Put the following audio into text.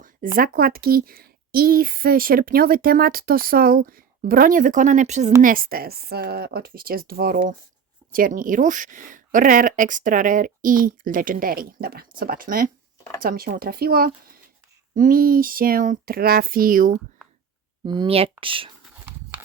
Zakładki i w sierpniowy temat to są bronie wykonane przez Nestę, oczywiście z dworu Cierni i Róż, Rare, Extra Rare i Legendary. Dobra, zobaczmy, co mi się trafiło. Mi się trafił miecz.